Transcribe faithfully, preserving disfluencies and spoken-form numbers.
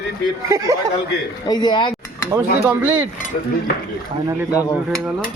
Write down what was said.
এই যে এক অবশ্যই complete. Finally complete হয়ে গেল।